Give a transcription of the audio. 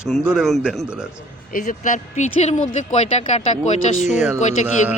সুন্দর এবং ডেঞ্জারাস। এই যে তার পিঠের মধ্যে কয়টা কাটা, কয়টা ওরে শুঁ, কয়টা কি, এগুলো।